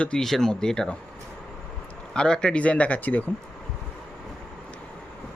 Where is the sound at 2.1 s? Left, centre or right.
Centre; by 3.2 s left.